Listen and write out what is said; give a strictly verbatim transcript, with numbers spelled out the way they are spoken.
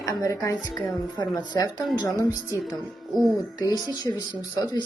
Американським фармацевтом Джоном Стітом у тисяча вісімсот.